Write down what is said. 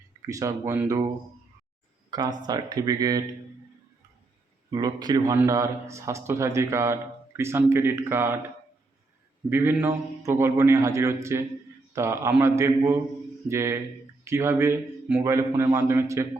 Krishak Bandhu, caste certificate, লক্ষ্মীর ভাণ্ডার, Swasthya Sathi card, Kisan credit card, বিভিন্ন প্রকল্প নিয়ে হাজির হচ্ছে। তা আমরা দেখব যে কীভাবে মোবাইল ফোনের মাধ্যমে চেক।